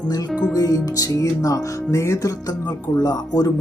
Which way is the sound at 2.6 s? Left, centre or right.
Left.